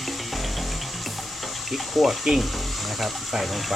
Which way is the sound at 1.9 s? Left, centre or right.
Centre.